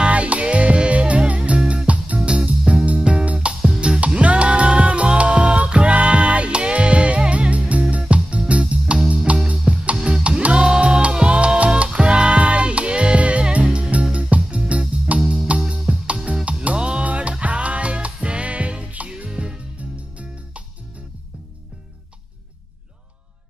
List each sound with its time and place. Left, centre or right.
0.0 s music: right
15.1 s music: right
16.7 s music: right